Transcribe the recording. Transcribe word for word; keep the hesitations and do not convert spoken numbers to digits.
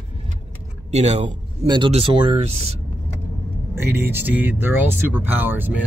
You know, mental disorders, A D H D, they're all superpowers, man.